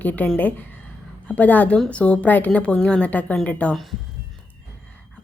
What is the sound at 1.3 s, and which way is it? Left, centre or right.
A woman's voice, centre.